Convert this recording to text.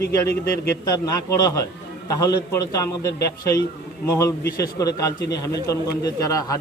গাড়িদের গ্রেপ্তার না করা হয় তাহলে পরে তো আমাদের ব্যবসায়ী মহল, বিশেষ করে কালচিনি হ্যামিল্টনগঞ্জের যারা হাট